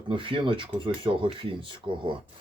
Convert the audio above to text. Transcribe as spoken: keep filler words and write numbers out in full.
Одну фіночку з усього фінського.